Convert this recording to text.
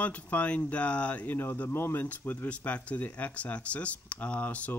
Want to find the moments with respect to the x-axis. So